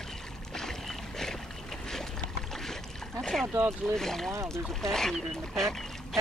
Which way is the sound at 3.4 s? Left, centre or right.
Right.